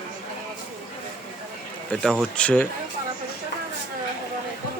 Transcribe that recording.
এটা হচ্ছে।